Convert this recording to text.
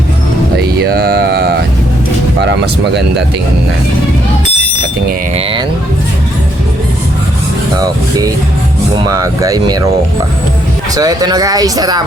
Ayan. Para mas maganda tingnan. Patingin. Okay. Bumagay, meroka. So, ito na guys. Natapos.